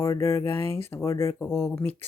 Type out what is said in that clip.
Order, guys, nag-order ko og mix.